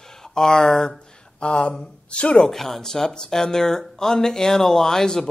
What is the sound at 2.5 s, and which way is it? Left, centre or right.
Speech, centre.